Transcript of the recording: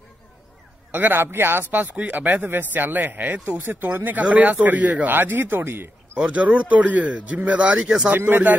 अगर आपके आसपास कोई अवैध वेश्यालय है तो उसे तोड़ने का प्रयास करिएगा, आज ही तोड़िए। और जरूर तोड़िए, जिम्मेदारी के साथ तोड़िए।